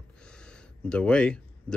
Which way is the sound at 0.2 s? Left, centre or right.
Centre.